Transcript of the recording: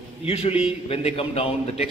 Usually when they come down, the text